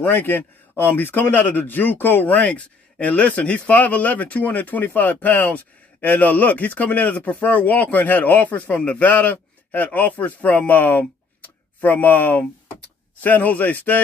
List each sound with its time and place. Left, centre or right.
0.1 s speech: left
2.3 s speech: left